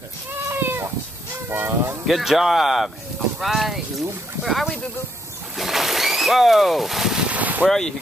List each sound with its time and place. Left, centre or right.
0.5 s cat: right
1.5 s speech: right
2.0 s speech: centre
7.2 s boat: right
7.6 s speech: centre